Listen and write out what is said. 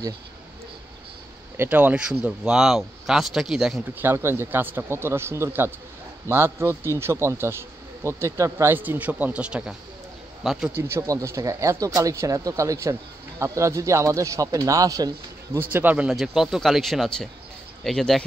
এটা অনেক সুন্দর, ওয়াও, কাজটা কি দেখেন, একটু খেয়াল করেন যে কাজটা কতটা সুন্দর কাজ। মাত্র 350, প্রত্যেকটার প্রাইস 350 টাকা, মাত্র 350 টাকা। এত কালেকশন, এত কালেকশন, আপনারা যদি আমাদের শপে না আসেন বুঝতে পারবেন না যে কত কালেকশন আছে। এই যে দেখেন।